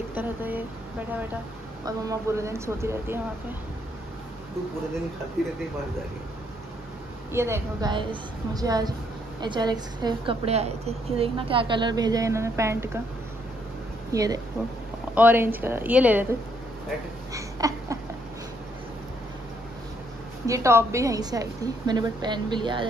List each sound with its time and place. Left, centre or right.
0.1 s speech: centre
1.9 s a woman's voice: centre
5.4 s speech: centre
7.3 s a woman's voice: centre
14.1 s a woman's voice: centre
17.3 s a sound: centre
20.4 s a woman's voice: centre